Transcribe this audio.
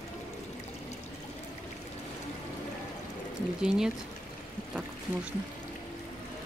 Людей нет. Вот так вот можно.